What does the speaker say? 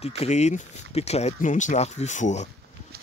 Die Krähen begleiten uns nach wie vor.